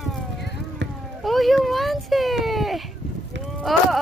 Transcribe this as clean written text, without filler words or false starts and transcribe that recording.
Oh, he wants it. Oh.